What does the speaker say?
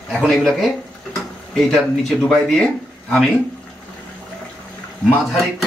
এখন এগুলোকে এইটার নিচে ডুবাই দিয়ে আমি মাঝারি।